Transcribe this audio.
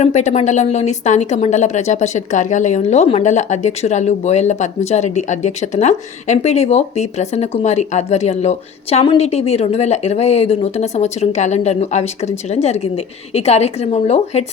పేట మండలంలోని స్థానిక మండల ప్రజాపరిషత్ కార్యాలయంలో మండల అధ్యక్షురాలు బోయల్ల పద్మజారెడ్డి అధ్యక్షతన ఎంపీడీఓ పి ప్రసన్నకుమారి ఆధ్వర్యంలో చాముండి టీవీ 2025 నూతన సంవత్సరం క్యాలెండర్ను ఆవిష్కరించడం జరిగింది. ఈ కార్యక్రమంలో హెడ్